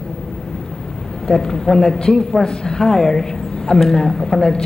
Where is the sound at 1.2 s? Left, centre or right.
Centre.